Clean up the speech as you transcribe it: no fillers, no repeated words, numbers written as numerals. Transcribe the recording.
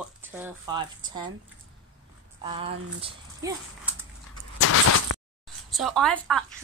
To 5'10", and yeah. So I've actually